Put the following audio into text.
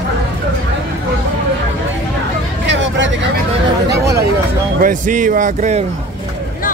Viejo prácticamente, se acabó la diversión. Pues sí, vas a creer.